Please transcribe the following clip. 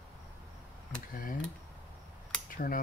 Okay. Turn on.